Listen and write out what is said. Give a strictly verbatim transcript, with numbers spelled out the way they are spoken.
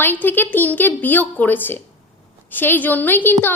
থেকে তিনকে বিয়োগ করেছে, সেই জন্যই কিন্তু।